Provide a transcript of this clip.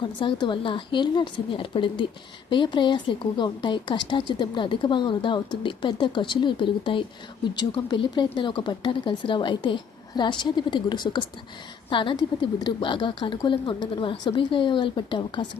కొనసాగుతూ వలన ఏలినాటి శని ఏర్పడింది. వ్యయ ప్రయాసాలు ఎక్కువగా ఉంటాయి. కష్టార్జితంలో అధిక భాగం వృధా అవుతుంది. పెద్ద ఖర్చులు పెరుగుతాయి. ఉద్యోగం, పెళ్లి ప్రయత్నాలు ఒక పట్టాన్ని కలిసిరావు. అయితే రాష్ట్రాధిపతి గురు సుఖ స్థానాధిపతి బుధుడు బాగా అనుకూలంగా ఉన్నందున శుభయోగాలు పట్టే అవకాశం.